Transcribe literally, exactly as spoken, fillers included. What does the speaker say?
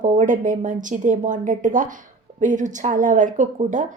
పోవడమే మంచిదేమో అన్నట్టుగా వీరు చాలా వరకు కూడా.